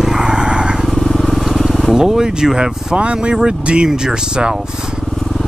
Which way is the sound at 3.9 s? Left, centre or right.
Centre.